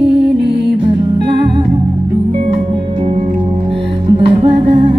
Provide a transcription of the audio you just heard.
Ini berlalu berbagai.